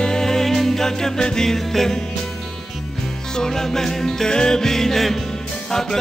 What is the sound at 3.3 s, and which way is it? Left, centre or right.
Music, centre.